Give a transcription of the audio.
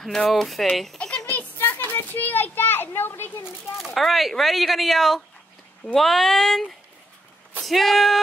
No faith. It could be stuck in a tree like that and nobody can get it. All right, ready? You're going to yell 1, 2.